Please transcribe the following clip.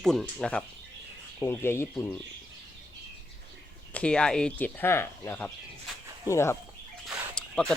ปุ่นนะครับ โครงเกียร์ญี่ปุ่น KRA 75นะครับ นี่นะครับ ปก